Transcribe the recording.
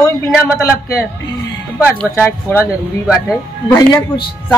वही बिना मतलब के। तो बच बचाए के थोड़ा जरूरी बाटे। भैया कुछ।